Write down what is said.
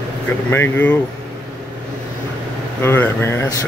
Got the mango. Look at that, man. That's